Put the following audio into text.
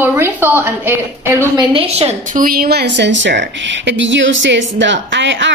Rainfall and illumination 2-in-1 sensor. It uses the IR.